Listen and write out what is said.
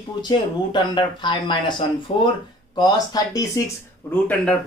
पूछे root under 5 minus 1 4 cos 36 root under।